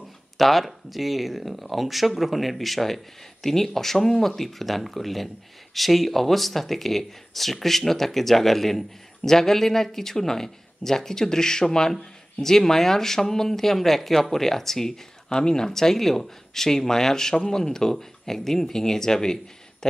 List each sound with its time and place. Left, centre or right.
0.4 s speech: centre
15.2 s speech: left
15.7 s speech: centre